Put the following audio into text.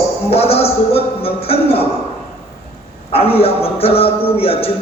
संवादासोबत मंथन व्हावं आणि या मंथनातून, या.